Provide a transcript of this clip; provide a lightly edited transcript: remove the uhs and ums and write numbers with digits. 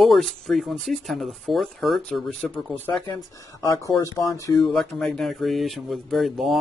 Lower frequencies, 10 to the 4th hertz or reciprocal seconds, correspond to electromagnetic radiation with very long